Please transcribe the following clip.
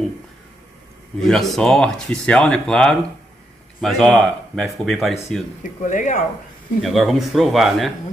Um girassol artificial, né? Claro. Mas ó, como é que ficou bem parecido. Ficou legal. E agora vamos provar, né?